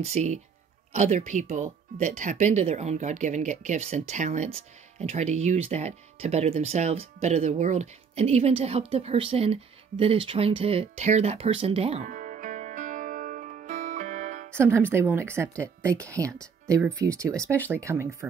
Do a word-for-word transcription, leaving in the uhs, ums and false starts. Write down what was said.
See other people that tap into their own God-given gifts and talents and try to use that to better themselves, better the world, and even to help the person that is trying to tear that person down. Sometimes they won't accept it. They can't. They refuse to, especially coming from